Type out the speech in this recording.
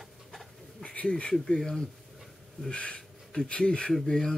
The key should be on this. The key should be on.